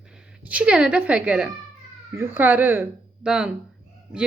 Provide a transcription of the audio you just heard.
2 dənə də fəqərə. Yuxarıdan.